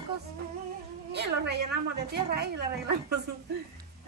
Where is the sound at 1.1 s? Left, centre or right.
Right.